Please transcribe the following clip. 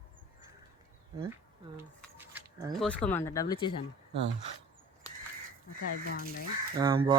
కోసుకోమంద, డబ్బులు ఇచ్చేసాను. కాయ బాగుంది.